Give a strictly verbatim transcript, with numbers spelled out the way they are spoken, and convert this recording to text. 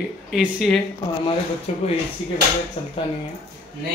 AC है और हमारे बच्चों को एसी के बगैर चलता नहीं है।